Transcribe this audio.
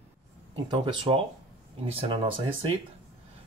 Então, pessoal, iniciando a nossa receita.